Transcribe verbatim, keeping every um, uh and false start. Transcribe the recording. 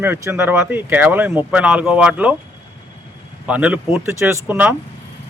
వచ్చిన తర్వాత ఈ కేవలం ఈ ముప్పై నాలుగో వార్డులో పనులు పూర్తి చేసుకున్నాం.